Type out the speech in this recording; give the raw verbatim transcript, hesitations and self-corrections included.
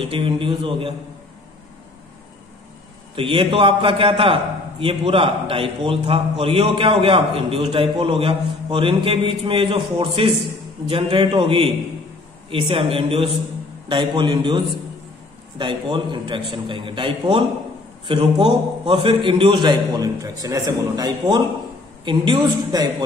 Induce हो गया। तो ये तो आपका क्या था, ये पूरा डाइपोल था, और ये वो क्या हो गया, इंड्यूस्ड डाइपोल हो गया। और इनके बीच में ये जो फोर्सेस जनरेट होगी इसे हम induce dipole induce dipole interaction कहेंगे। डाइपोल फिर रुको और फिर induced dipole interaction, ऐसे बोलो, dipole induced dipole.